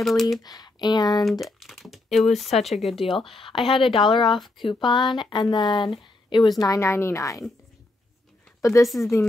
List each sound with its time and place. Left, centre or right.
0.0 s speech: centre
0.4 s speech: left
1.4 s speech: centre
3.1 s speech: left
6.8 s a woman's voice: left
8.5 s speech: left
8.8 s speech: centre